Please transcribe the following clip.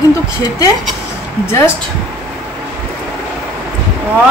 কিন্তু খেতে জাস্ট।